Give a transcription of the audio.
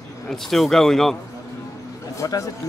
And still going on. And what does it